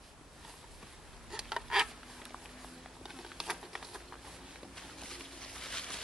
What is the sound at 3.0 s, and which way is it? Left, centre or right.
Patter, centre.